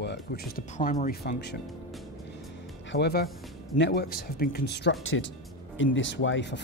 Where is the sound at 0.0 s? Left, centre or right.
Left.